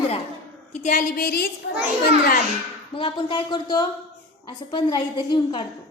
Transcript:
15. किती आली बेरीज? 15 आली. मग आपण काय करतो? असं 15 इथं लिहून काढतो.